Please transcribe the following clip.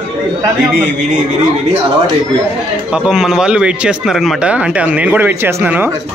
విని విని విని విని అలవాటు అయిపోయింది. పాపం మన వాళ్ళు వెయిట్ చేస్తున్నారనమాట. అంటే నేను కూడా వెయిట్ చేస్తున్నాను.